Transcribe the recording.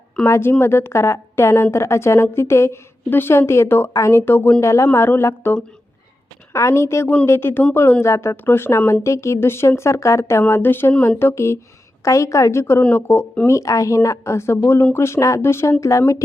माझी मदत करा. त्यानंतर अचानक तिथे दुष्यंत येतो आणि तो गुंड्याला मारू लागतो आणि ते गुंडे तिथून पळून जातात. कृष्णा म्हणते की दुष्यंत सरकार. तेव्हा दुष्यंत म्हणतो की काही काळजी करू नको, मी आहे ना. असं बोलून कृष्णा दुष्यंतला मिठी.